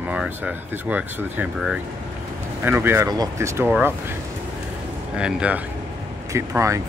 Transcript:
Tomorrow, so this works for the temporary. And we'll be able to lock this door up and keep prying.